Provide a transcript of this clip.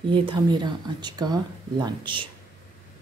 ये था मेरा आज का लंच।